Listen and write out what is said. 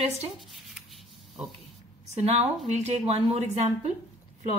Interesting. Okay, so now we'll take one more example.